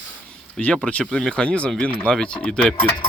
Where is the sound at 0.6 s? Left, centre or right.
Centre.